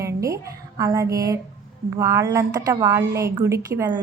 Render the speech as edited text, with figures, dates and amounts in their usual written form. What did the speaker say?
అండి. అలాగే వాళ్ళంతటా వాళ్ళే గుడికి.